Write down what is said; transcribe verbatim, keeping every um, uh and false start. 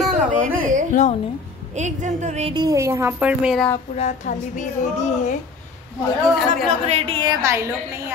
Ready है। एक जन तो रेडी है यहाँ पर, मेरा पूरा थाली भी रेडी है, लेकिन सब लोग रेडी है, भाई लोग नहीं।